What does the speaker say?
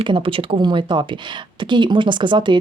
На початковому етапі. Такий, можна сказати,